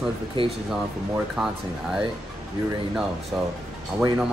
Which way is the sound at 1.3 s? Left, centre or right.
Centre.